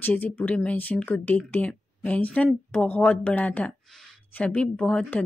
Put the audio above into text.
अच्छे से पूरे मेंशन को देखते हैं। मेंशन बहुत बड़ा था। सभी बहुत थक।